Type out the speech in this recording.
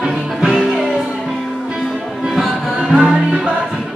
Maaari ba?